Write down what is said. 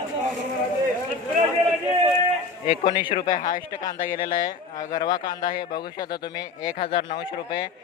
1900 रुपये हायस्ट कांदा गेलेला आहे. गरवा कांदा हे बघू शकता तुम्ही, 1900 रुपये.